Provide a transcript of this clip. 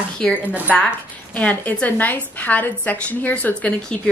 Here in the back, and it's a nice padded section here, so it's gonna keep your